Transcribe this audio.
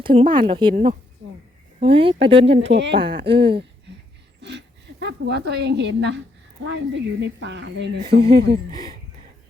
ถึงบ้านเราเห็นเนาะ เฮ้ยไปเดินยันทั่วป่าเออ ถ้าผัวตัวเองเห็นนะไล่มันไปอยู่ในป่าเลยในสองคน